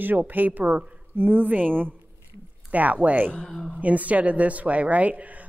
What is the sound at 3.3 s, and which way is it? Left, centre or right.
Speech, centre.